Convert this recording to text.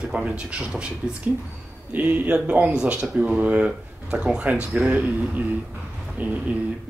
Pamięci Krzysztof Siepicki i jakby on zaszczepił taką chęć gry i